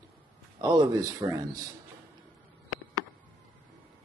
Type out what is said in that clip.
All of his friends.